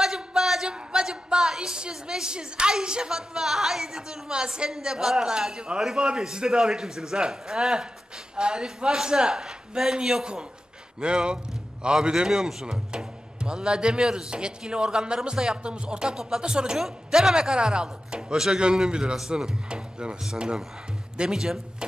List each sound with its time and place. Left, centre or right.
0.0 s a sound: centre
0.7 s a woman's voice: centre
21.2 s a woman's voice: centre